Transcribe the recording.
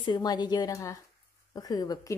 ซื้อมาเยอะๆนะคะ ก็คือแบบกิน